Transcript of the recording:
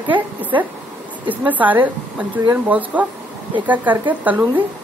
के इसे इसमें सारे मंचूरियन बॉल्स को एक एक करके तलूंगी।